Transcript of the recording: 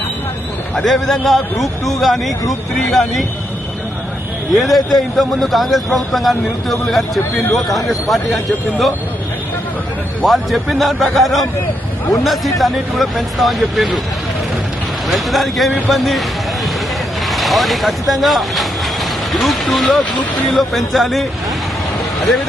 అదేవిధంగా గ్రూప్ 2 కానీ గ్రూప్ 3 కానీ ఏదైతే ఇంతకుముందు కాంగ్రెస్ ప్రభుత్వం కానీ నిరుద్యోగులు కానీ చెప్పిందో, కాంగ్రెస్ పార్టీ కానీ చెప్పిందో, వాళ్ళు చెప్పిన దాని ప్రకారం ఉన్న సీట్లు అన్నిటి కూడా పెంచుతామని చెప్పిండ్రు. పెంచడానికి ఏమి ఇబ్బంది? కాబట్టి ఖచ్చితంగా గ్రూప్ 2లో గ్రూప్ 3లో పెంచాలి. అదేవిధంగా.